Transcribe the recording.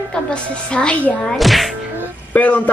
Ka ba sa science? Pero ang